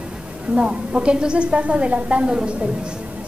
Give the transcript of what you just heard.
No, porque entonces estás adelantando los temas.